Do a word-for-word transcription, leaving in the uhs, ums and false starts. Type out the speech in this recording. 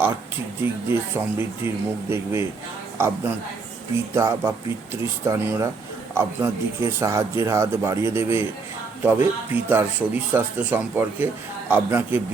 আর্থিক দিক দিয়ে সমৃদ্ধির মুখ দেখবে। আপনার পিতা বা পিতৃস্থানীয়রা আপনার দিকে সাহায্যের হাত বাড়িয়ে দেবে। তবে পিতার শরীর স্বাস্থ্য সম্পর্কে আপনাকে।